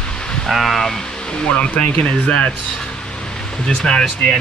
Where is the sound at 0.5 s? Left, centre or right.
Centre.